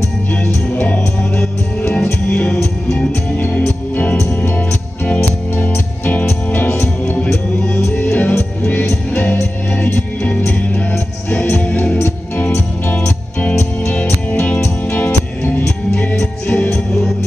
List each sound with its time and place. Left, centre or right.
0.3 s music: left
3.3 s music: left
8.1 s music: left